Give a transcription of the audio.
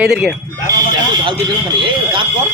এদেরকে। এত ঝাল দিয়ে দিলাম খালি। এই কাজ কর।